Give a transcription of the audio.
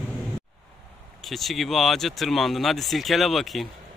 Keçi gibi ağaca tırmandın. Hadi silkele bakayım.